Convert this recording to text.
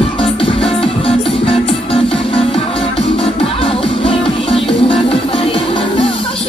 (no speech)